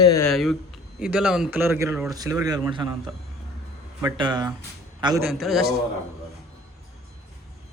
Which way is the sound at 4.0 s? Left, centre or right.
Centre.